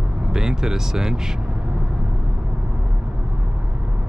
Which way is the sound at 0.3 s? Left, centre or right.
Centre.